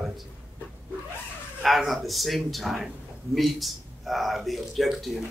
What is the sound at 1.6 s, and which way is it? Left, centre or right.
A man's voice, centre.